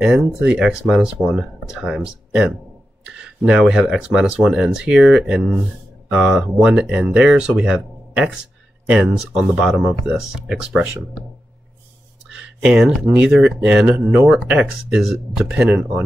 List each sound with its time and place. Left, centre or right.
0.0 s speech: centre
12.3 s a sound: centre
13.0 s speech: centre